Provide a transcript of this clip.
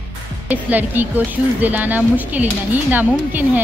इस लड़की को शूज़ दिलाना मुश्किल ही नहीं, नामुमकिन है।